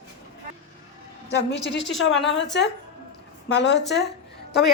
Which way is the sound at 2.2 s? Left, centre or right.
Left.